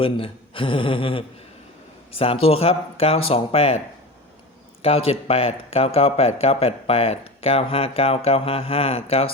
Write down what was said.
บิ้ลนะ 3 ตัวครับ 928 978 998 988 959 955 9